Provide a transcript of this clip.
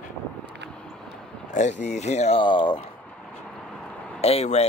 That's these here, A-Rag.